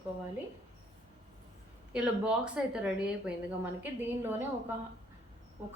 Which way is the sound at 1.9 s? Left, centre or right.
Centre.